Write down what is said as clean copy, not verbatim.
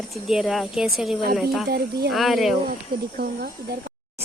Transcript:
ಬರ್ತಿದ್ದೀರಾ ಕೇಸರಿ ಬಣ್ಣ. इधर भी है, ಆರೆ. आपको दिखाऊंगा इधर।